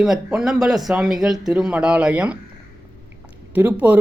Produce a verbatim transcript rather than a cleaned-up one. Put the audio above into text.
Srimad Ponnambala Swamigal திருமடாலயம், Thiruporur.